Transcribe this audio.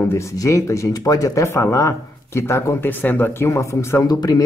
Desse jeito, a gente pode até falar que está acontecendo aqui uma função do primeiro.